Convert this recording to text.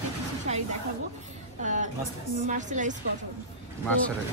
কিছু শাড়ি দেখাবো, mercerised cotton.